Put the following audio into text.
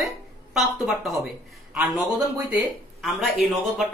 প্রাপ্ত বাট্টা হবে। আর নগদান বইতে আমরা এই নগদ বাট্টা।